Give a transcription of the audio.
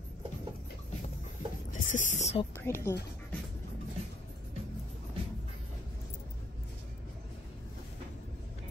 This is so pretty.